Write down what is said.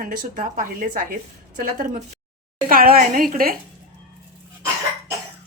सुद्धा पाहिलेच आहेत. चला तर मग, काळं आहे ना इकडे.